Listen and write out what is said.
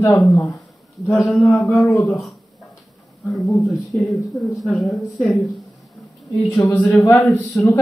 Давно. Даже на огородах арбузы сеют, сажают, сеют. И что, вызревали все? Ну,